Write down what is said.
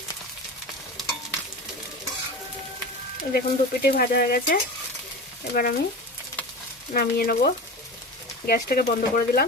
দেখুন দুপিটে ভাজা হয়ে গেছে। এবার আমি নামিয়ে নেবো। গ্যাসটাকে বন্ধ করে দিলাম।